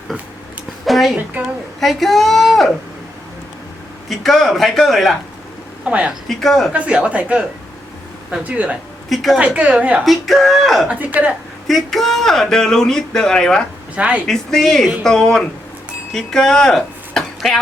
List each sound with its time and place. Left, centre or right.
0.9 s a sound: centre
1.8 s a man's voice: centre
4.1 s a man's voice: centre
5.8 s speech: centre
6.2 s a man's voice: centre
6.7 s speech: centre
8.4 s speech: right
9.0 s a man's voice: centre
9.4 s a woman's voice: centre
10.1 s a man's voice: centre
10.8 s speech: right
11.7 s speech: centre
13.9 s a woman's voice: centre
14.3 s a man's voice: centre